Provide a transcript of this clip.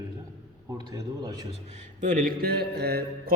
Ortaya doğru açıyoruz. Böylelikle.